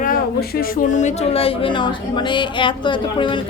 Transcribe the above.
অবশ্যই শোরুমে চলে আসবেন। মানে এত এত পরিমাণ।